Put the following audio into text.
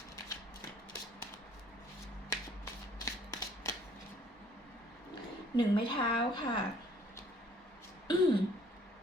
หนึ่งไม้เท้าค่ะ